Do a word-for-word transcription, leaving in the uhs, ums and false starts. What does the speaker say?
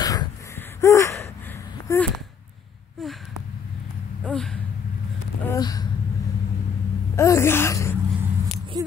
Uh, uh, oh God.